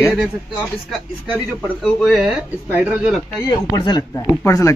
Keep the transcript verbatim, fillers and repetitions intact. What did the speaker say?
ये देख सकते हो आप, इसका इसका भी जो वो है स्पाइडर जो लगता है ये ऊपर से लगता है, ऊपर से लगता।